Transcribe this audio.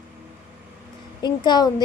ఇంకా ఉంది.